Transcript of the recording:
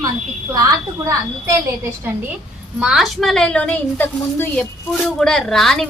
మనకి క్లాత్ కూడా అంతే లేటెస్ట్ అండి. మాష్మలైలోనే ఇంతకు ముందు ఎప్పుడు కూడా రాని.